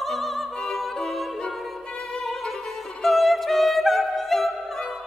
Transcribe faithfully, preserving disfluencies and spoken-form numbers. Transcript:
Vago l'ardor, dolce la fiamma.